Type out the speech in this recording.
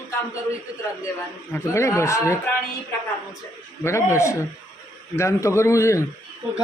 કામ કરવું એ કૂતરાને દેવાનું. હા, તો બરાબર છે. આ પ્રાણી ઈ પ્રકારનું છે. બરાબર છે, દાન તો કરવું છે ને.